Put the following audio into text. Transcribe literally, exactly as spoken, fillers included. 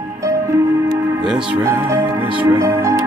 That's right, that's right.